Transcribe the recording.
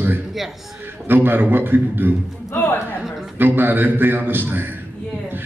Yes. No matter what people do. Lord have mercy. No matter if they understand. Yeah.